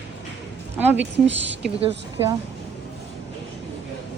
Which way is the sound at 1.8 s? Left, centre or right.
Centre.